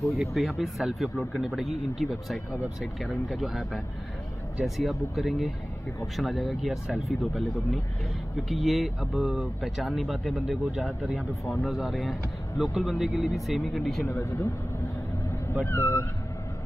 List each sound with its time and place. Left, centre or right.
0.1 s speech: centre
14.2 s speech: left
15.6 s speech: left